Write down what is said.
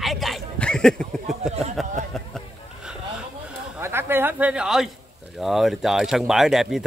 Rồi tắt đi, hết phim rồi. Trời ơi trời, sân bãi đẹp như thế.